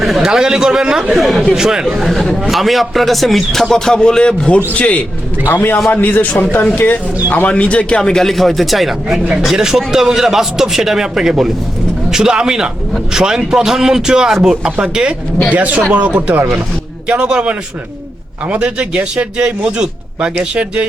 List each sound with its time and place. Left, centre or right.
0.2 s a man's voice: centre
1.1 s a man's voice: centre
1.5 s a man's voice: centre
2.0 s a man's voice: centre
3.9 s a man's voice: centre
5.5 s a man's voice: left
7.4 s a man's voice: left
8.1 s a man's voice: centre
15.4 s speech: right
17.1 s a man's voice: centre